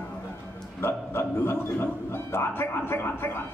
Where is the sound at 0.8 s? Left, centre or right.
Left.